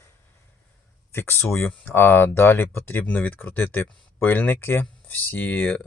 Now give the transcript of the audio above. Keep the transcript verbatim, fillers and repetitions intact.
Фіксую. А далі потрібно відкрутити пильники всі.